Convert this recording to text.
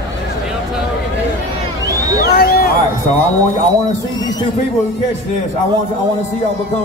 All right, so I want to see these two people who catch this. I want to see y'all become.